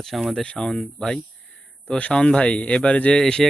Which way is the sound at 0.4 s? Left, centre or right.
Left.